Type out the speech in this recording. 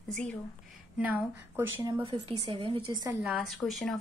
0. Now question number 57, which is the last question of